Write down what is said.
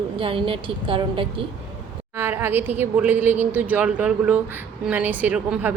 জানি না ঠিক কারণটা কি। আর আগে থেকে বলে দিলে কিন্তু জল টলগুলো মানে সেরকমভাবে।